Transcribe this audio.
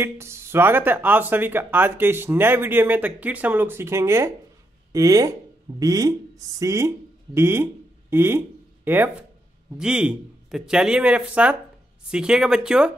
स्वागत है आप सभी का आज के इस नए वीडियो में। तो किड्स हम लोग सीखेंगे A B C D E F G। तो चलिए मेरे साथ सीखिएगा बच्चों।